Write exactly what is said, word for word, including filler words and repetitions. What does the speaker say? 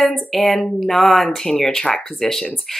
And non-tenure track positions.